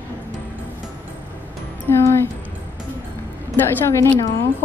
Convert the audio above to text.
Rồi, đợi cho cái này nó khô.